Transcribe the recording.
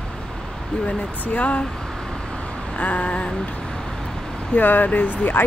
UNHCR, and here is the